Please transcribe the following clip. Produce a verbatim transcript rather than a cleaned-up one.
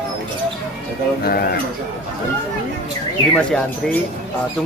Nah, jadi masih antri, uh, tunggu.